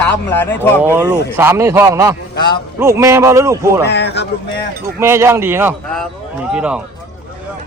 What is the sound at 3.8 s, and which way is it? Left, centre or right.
Speech, left.